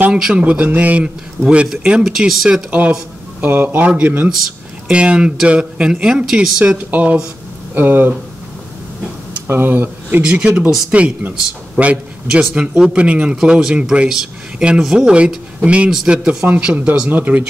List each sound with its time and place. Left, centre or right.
0.1 s speech: centre
0.5 s a man's voice: right
2.1 s speech: centre
3.3 s speech: right
4.3 s a sound: centre
4.9 s speech: centre
6.6 s a man's voice: right
9.5 s speech: right
10.2 s a man's voice: centre
12.3 s a man's voice: centre